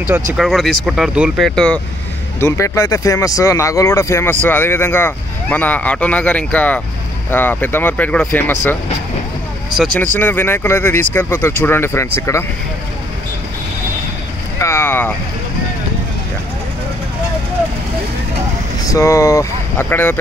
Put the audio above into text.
వచ్చి ఇక్కడ కూడా తీసుకుంటున్నారు. ధూల్పేటలో అయితే ఫేమస్, నాగోల్ కూడా ఫేమస్. అదేవిధంగా మన ఆటోనగర్ ఇంకా పెద్దఅంబర్పేట కూడా ఫేమస్. సో చిన్న చిన్న వినాయకులు అయితే తీసుకెళ్ళిపోతారు చూడండి ఫ్రెండ్స్ ఇక్కడ. సో అక్కడ.